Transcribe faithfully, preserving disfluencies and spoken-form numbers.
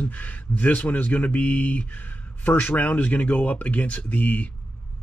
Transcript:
This one is gonna be, first round is gonna go up against the